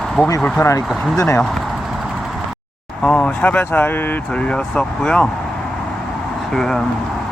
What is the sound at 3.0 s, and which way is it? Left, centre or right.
Speech, centre.